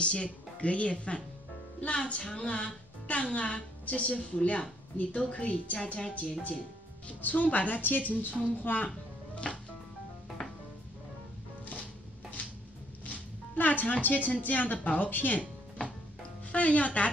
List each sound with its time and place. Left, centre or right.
0.0 s a woman's voice: left
7.2 s a woman's voice: left
8.6 s music: left
13.6 s a woman's voice: left
16.5 s a woman's voice: left